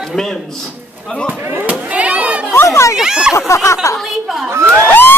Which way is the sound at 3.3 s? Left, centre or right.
Left.